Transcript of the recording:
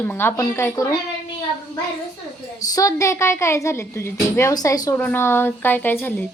मग आपण काय करू? थोड्या वेळ मी आपण बाहेर बसतो ना थोड्या वेळ. स्वाध्याय काय काय झाले तुझे? ते व्यवसाय सोडून काय काय झाले?